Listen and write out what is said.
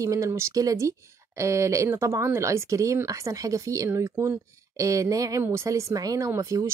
من المشكلة دي، لأن طبعا الايس كريم أحسن حاجة فيه انه يكون ناعم وسلس معانا وما فيهوش.